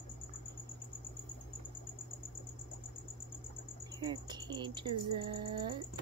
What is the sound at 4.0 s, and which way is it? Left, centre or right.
Speech, centre.